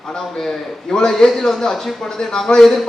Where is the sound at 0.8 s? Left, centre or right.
Left.